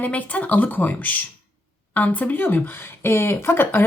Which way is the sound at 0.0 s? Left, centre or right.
Left.